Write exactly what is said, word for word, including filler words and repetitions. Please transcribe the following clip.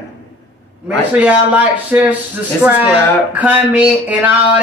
Make sure y'all like, share, subscribe, subscribe. Comment, and all.